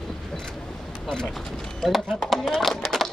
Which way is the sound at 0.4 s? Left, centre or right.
Left.